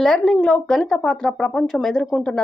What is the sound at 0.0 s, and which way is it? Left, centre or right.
Speech, centre.